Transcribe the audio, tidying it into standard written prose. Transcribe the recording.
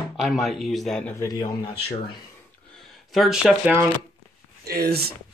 I might use that in a video, I'm not sure. Third shelf down is